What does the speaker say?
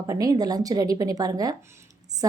பண்ணி இந்த lunch ready பண்ணி பாருங்கள்.